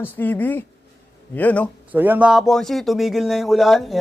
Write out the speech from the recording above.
TV. Yan, no? So yan mga Ponsi, tumigil na yung ulan.